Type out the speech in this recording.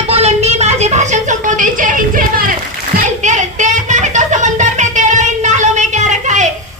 बोलून मी माझे भाषण संपवते. जय हिंद, जय भारत. तैरता है तो समंदर में तैरो, इन नालों में क्या रखा है.